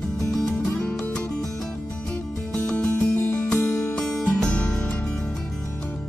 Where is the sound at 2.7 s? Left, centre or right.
Left.